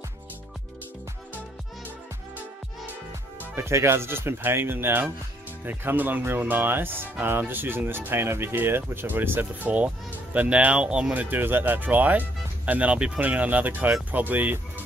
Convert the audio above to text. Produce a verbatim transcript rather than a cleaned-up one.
Okay guys, I've just been painting them now. They're coming along real nice. I'm um, just using this paint over here, which I've already said before. But now all I'm gonna do is let that dry, and then I'll be putting on another coat probably.